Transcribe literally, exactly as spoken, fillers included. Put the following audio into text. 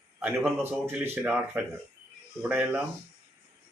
അനുബന്ധ സോഷ്യലിസ്റ്റ് രാഷ്ട്രങ്ങൾ, ഇവിടെയെല്ലാം.